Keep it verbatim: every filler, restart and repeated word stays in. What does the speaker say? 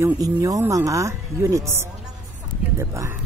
Yung inyong mga units. Diba?